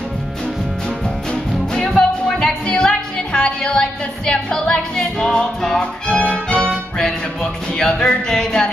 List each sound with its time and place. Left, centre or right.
1.3 s music: centre
6.0 s music: left